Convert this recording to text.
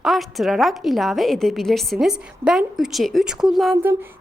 arttırarak ilave edebilirsiniz. Ben 3'e 3 kullandım.